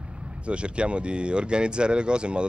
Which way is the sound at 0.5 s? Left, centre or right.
Right.